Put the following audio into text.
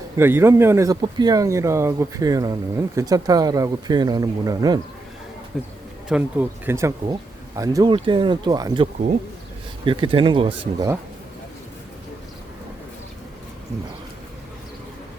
그러니까 이런 면에서 뽀삐양이라고 표현하는, 괜찮다라고 표현하는 문화는 전 또 괜찮고 안 좋을 때는 또 안 좋고 이렇게 되는 것 같습니다.